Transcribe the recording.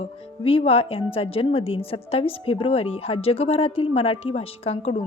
वि. वा. यांचा जन्मदिन 27 फेब्रुवारी हा जगभरातील मराठी भाषिकांकडून.